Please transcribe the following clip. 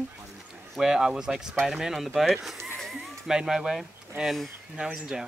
Where I was like Spider-Man on the boat, made my way, and now he's in jail.